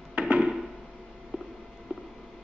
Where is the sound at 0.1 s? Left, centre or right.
Right.